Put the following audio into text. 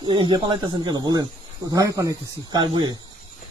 India পালাইতেছেন কেন বলেন? ভয়ে পালাইতেছি। কার বইয়ে?